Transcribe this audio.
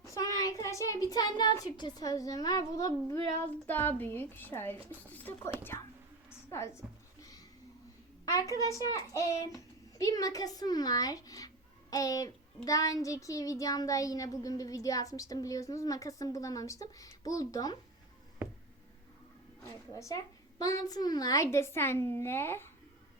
Sonra arkadaşlar, bir tane daha Türkçe sözlüğüm var. Bu da biraz daha büyük. Şöyle üst üste koyacağım. Sözlük. Arkadaşlar, bir makasım var. Daha önceki videomda yine bugün bir video atmıştım biliyorsunuz. Makasımı bulamamıştım. Buldum. Arkadaşlar, bantım var desenli.